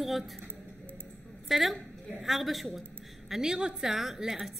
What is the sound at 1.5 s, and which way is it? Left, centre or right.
A woman's voice, centre.